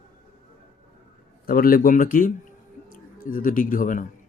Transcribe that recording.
তারপর লিখবো আমরা কি, যেহেতু ডিগ্রি হবে না।